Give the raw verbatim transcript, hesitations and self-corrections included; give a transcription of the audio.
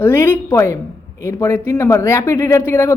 Lyric poem. এরপরে তিন নম্বর rapid reader থেকে দেখো।